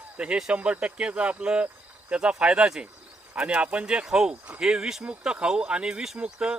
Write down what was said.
तर हे 100%च आपलं त्याचा फायदाच आहे. आणि आपण जे खाऊ हे विषमुक्त खाऊ आणि विषमुक्त.